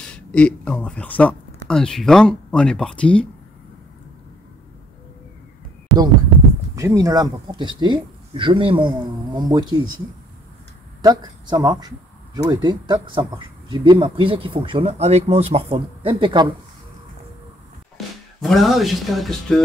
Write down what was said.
Et on va faire ça en suivant. On est parti. Donc, j'ai mis une lampe pour tester. Je mets mon boîtier ici. Tac, ça marche. Je rééteins, tac, ça marche. J'ai bien ma prise qui fonctionne avec mon smartphone. Impeccable. Voilà, j'espère que cette